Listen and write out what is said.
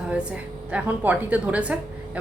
হয়েছে। তো এখন পটিতে ধরেছে।